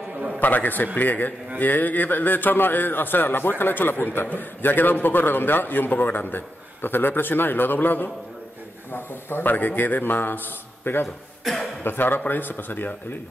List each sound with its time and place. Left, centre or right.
0.4 s a man's voice: left